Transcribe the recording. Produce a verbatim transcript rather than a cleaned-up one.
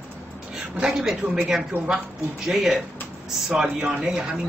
منتها که بهتون بگم که اون وقت بودجه سالیانه همین.